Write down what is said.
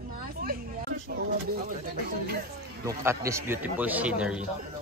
Look at this beautiful scenery.